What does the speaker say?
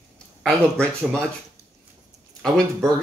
I love bread so much. I went to Burger.